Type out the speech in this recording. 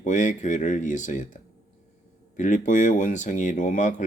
빌립보의 교회를 위해서였다. 빌립보의 원성이 로마.